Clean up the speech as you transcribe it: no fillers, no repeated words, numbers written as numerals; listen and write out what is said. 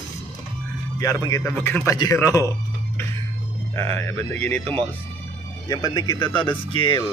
Biarpun kita bukan Pajero. Nah, ya benda gini tuh mau, yang penting kita tuh ada skill.